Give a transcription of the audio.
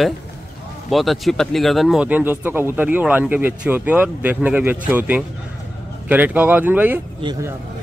बहुत अच्छी पतली गर्दन में होते हैं दोस्तों कबूतर, ये उड़ान के भी अच्छे होते हैं और देखने के भी अच्छे होते हैं। क्या रेट का होगा अर्जुन भाई ये? 1000।